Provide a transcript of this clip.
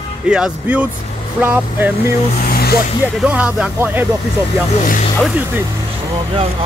He has built flour mills, but yet they don't have an head office of their own. What do you think?